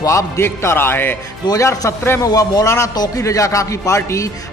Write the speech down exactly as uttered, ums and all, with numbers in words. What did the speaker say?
ख्वाब देखता रहा है। दो हज़ार सत्रह में वह मौलाना तौकीर रजा खां की पार्टी।